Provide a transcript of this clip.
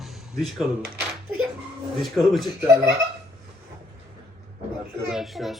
Diş kalıbı. Diş kalıbı çıktı Erva. Arkadaşlar.